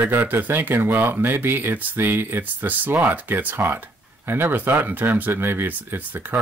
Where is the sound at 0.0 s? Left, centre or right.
Right.